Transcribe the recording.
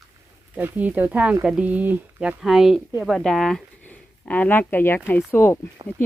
เจ้าที่เจ้าทางก็ดี อยากให้เทวดา อารักษ์ก็อยากให้โชคให้พี่